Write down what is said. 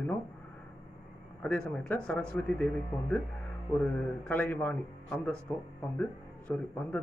அதே சமயத்தில் சரஸ்வதி தேவிக்கு வந்து ஒரு கலைவாணி அந்தஸ்தும் வந்து வந்தது.